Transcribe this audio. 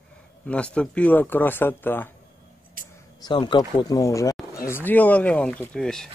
Наступила красота. Сам капот мы уже сделали, он тут весь.